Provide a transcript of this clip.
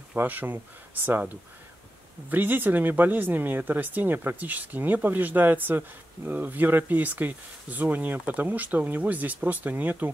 вашему саду. Вредителями, болезнями это растение практически не повреждается в европейской зоне, потому что у него здесь просто нету.